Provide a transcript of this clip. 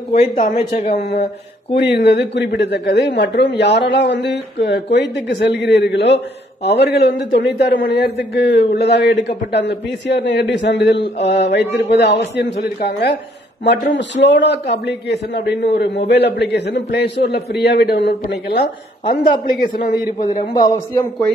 Kuwait அமைச்சகம் கூறியிருந்தது குறிப்பிடத்தக்கது. மற்றும் யாரெல்லாம் வந்து குவைத்துக்கு செல்கிறீர்களோ அவர்கள் வந்து 96 மணி நேரத்துக்கு உள்ளதாக எடுக்கப்பட்ட அந்த PCR negative சான்றிதழ் வைத்திருப்பது அவசியம் சொல்லியிருக்காங்க. மற்றும் ஸ்லோனாக் அப்ளிகேஷன் அப்படின்னு ஒரு mobile application play ஸ்டோர்ல ஃப்ரீயாகவே டவுன்லோட் பண்ணிக்கலாம். அந்த அப்ளிகேஷன் வந்து இருப்பது ரொம்ப அவசியம். குவைத்.